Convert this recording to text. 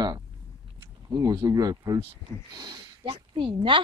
Hun var så glad i pølse. Ja, Tine.